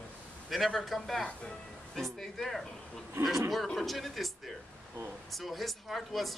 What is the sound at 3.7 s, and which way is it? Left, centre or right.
Speech, centre.